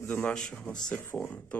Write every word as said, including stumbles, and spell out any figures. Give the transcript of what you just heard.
До нашого сифону.